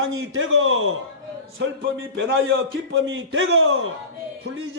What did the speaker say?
되고 슬픔이 변하여 기쁨이 되고 풀리지.